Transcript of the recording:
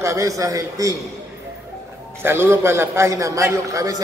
Cabezas Gentín. Saludos para la página Mario Cabezas.